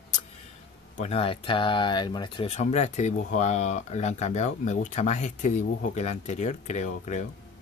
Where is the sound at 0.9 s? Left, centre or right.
Left.